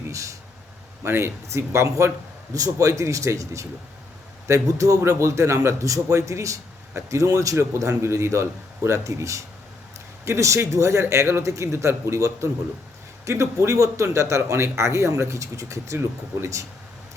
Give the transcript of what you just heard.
30, মানে বামফ্রন্ট 235টাই জিতেছিল। তাই বুদ্ধবাবুরা বলতেন আমরা 235, আর তৃণমূল ছিল প্রধান বিরোধী দল, ওরা 30। কিন্তু সেই 2011-তে কিন্তু তার পরিবর্তন হলো। কিন্তু পরিবর্তনটা তার অনেক আগেই আমরা কিছু কিছু ক্ষেত্রে লক্ষ্য করেছি।